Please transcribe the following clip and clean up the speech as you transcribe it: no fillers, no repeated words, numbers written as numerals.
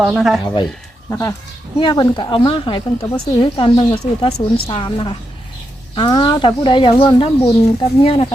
นะคะ หาไว้ นะคะเฮียเพิ่นก็เอามาใหายเพิ่นก็บ่ซื้อคือกันเพิ่นก็ซื้อแต่03นะคะ อ้าวถ้าผู้ใดอยากร่วมทำบุญกับเฮียนะคะ